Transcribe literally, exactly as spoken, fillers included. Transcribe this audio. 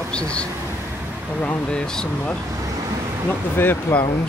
Is around here somewhere. Not the Vape Lounge.